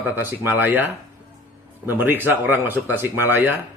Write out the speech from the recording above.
Tasikmalaya, memeriksa orang masuk Tasikmalaya.